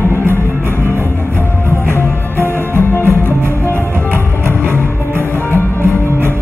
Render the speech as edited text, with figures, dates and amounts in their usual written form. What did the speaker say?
(no speech)